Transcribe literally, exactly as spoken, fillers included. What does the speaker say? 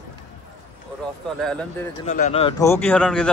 اور راستہ لے لیندے نیں جنہاں لینا ہویا، ٹھوک ہی ہرن گے۔